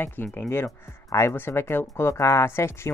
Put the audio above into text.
Aqui, entenderam? Aí você vai colocar certinho.